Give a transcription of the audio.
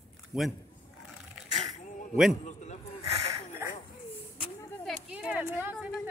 When? When? Siéntate aquí, León, siéntate.